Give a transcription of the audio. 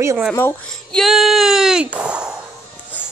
Real ammo. Yay!